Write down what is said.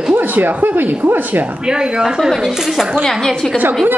过去，慧慧你过去。慧慧，你是个小姑娘，你也去跟小姑娘。